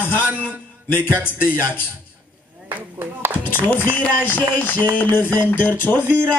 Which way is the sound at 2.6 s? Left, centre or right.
Right.